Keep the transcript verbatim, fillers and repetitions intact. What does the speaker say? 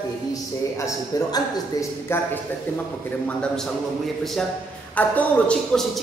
Que dice así. Pero antes de explicar este tema, porque queremos mandar un saludo muy especial a todos los chicos y chicas.